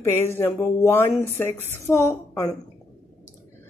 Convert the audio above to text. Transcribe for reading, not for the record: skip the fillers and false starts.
Page number 164 ആണ്.